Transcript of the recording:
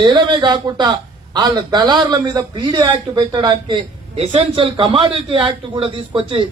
చేయడమే కాకుండా వాళ్ళ దళారుల మీద పీడీ యాక్ట్ పెట్టడానికి essential commodity act కూడా తీసుకొచ్చి.